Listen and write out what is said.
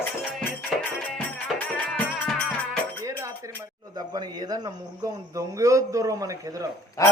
ఏ రాత్రి మధ్యలో దబ్బని ఏదన్నా మృగం దొంగో దొరో మనకు ఎదురవు.